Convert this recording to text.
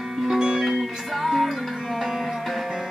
As I recall.